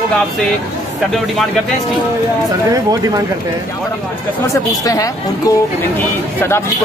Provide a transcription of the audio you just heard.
लोग आपसे सर्दियों में डिमांड करते हैं इसकी? सर्दी में बहुत डिमांड करते हैं। कस्टमर से पूछते हैं उनको इनकी शताब्दी को।